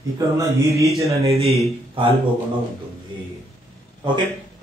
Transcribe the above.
ఇక్కడ ఉన్న ఈ రీజన్ అనేది కాలిపోకుండా ఉంటుంది. ఓకే.